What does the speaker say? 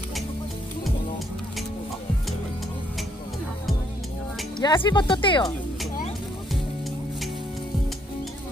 いや、足元ってよ。